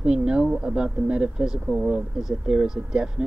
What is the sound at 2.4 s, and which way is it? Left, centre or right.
Speech, centre.